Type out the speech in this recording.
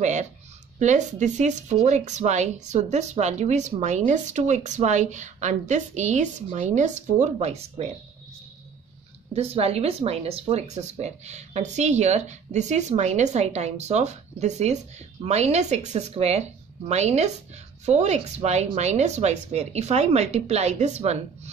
Plus this is 4xy, so this value is minus 2xy and this is minus 4y square. This value is minus 4x square. And see here, this is minus I times of this is minus x square minus 4xy minus y square. If I multiply this one,